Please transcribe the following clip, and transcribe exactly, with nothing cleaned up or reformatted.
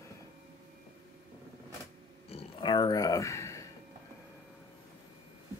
Our uh,